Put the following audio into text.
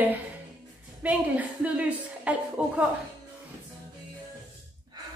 Vinkel, lyd, lys, alt ok.